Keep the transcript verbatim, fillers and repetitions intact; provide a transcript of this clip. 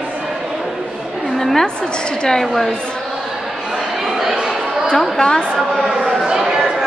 And the message today was, don't gossip.